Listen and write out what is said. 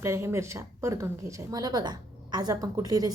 आपल्याला हे मिरच्या परतून घ्यायच्या. मला बघा, आज आपण कुठली रेसिपी.